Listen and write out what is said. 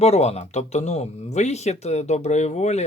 Оборона. Тобто, ну, вихід доброї волі.